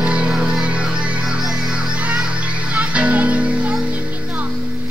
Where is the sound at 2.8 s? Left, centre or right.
Centre.